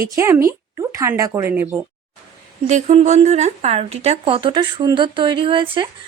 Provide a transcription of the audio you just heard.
রেখে আমি একটু ঠান্ডা করে নেব। দেখুন বন্ধুরা, পাউরুটিটা কতটা সুন্দর তৈরি হয়েছে।